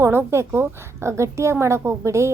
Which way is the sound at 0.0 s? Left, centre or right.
Right.